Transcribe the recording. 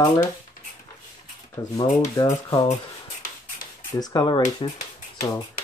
Color, because mold does cause discoloration. So